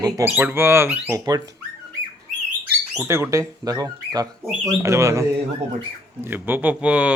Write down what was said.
पोपट बघ, पोपट कुठे कुठे दाखव का. आजोबा दाखव. हो पोपट. हे बघ पोपट.